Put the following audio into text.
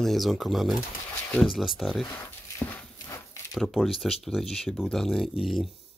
Jedzonko mamy, to jest dla starych. Propolis też tutaj dzisiaj był dany i